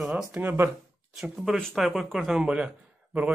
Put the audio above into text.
Jogap diňe 1. Çünki 1 3 taý goýup görseňem bolýar. 1.